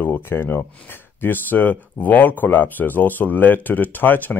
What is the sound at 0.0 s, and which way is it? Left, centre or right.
Speech, left.